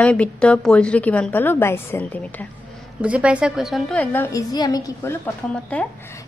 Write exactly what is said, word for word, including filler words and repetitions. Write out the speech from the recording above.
আমি বৃত্তৰ পৰিধিটো কিমান পালোঁ? বাইছ চেণ্টিমিটাৰ। বুজি পাইছা কুৱেশ্যনটো? একদম ইজি। আমি কি কৰিলোঁ প্ৰথমতে?